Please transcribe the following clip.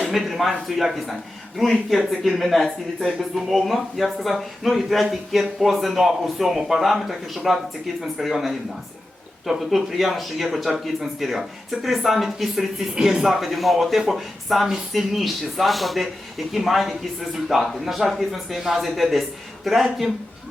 Ми тримаємо цю якість знань. Другий кит – це Кельменецький ліцей, безумовно, я б сказав. Ну і третій кит по ЗНО, по всьому параметрах, якщо брати, це Кіцманська районна гімназія. Тобто тут приємно, що є хоча б Кіцманський район. Це три самі такі серед сільських закладів нового типу, самі сильніші заклади, які мають якісь результати. На жаль, Кіцманська гімназія йде десь третім.